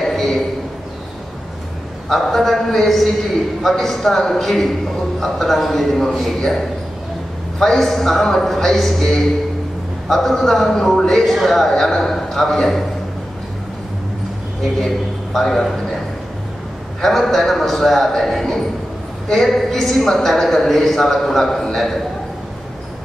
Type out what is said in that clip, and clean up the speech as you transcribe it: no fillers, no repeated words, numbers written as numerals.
හැක්කේ අත්අඩංගුවේ සිටි පාකිස්තාන් කිවි, ඔහු අත්අඩංගුවේදීම මිය ගියා. ෆයිස් අහමඩ් ෆයිස්ගේ අතුරුදහන් වූ ලේ සොයා යන කවියයි. ඒකේ පරිවර්තනය. හැම තැනම සොයා බැලීමි. එහෙත් කිසිම තැනක ලේ සලකුණක් නැත.